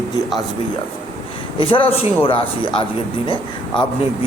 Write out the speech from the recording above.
আসবেই আসবে। এছাড়াও সিংহ রাশি আজকের দিনে আপনি।